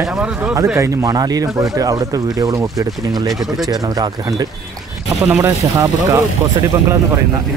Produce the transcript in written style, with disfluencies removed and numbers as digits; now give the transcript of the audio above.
അത് കഴിഞ്ഞ് മണാലിയിലും പോയിട്ട് അവിടുത്തെ വീഡിയോകളും ഒപ്പിയെടുത്ത് നിങ്ങളിലേക്ക് എത്തിച്ചേരണം ഒരാഗ്രഹമുണ്ട്. അപ്പോൾ നമ്മുടെ ഷഹാബ് കൊസടി ബംഗ്ല എന്ന് പറയുന്ന